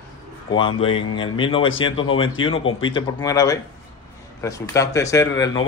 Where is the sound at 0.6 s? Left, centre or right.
Centre.